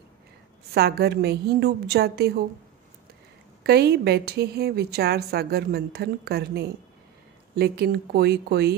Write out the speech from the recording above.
सागर में ही डूब जाते हो। कई बैठे हैं विचार सागर मंथन करने, लेकिन कोई कोई।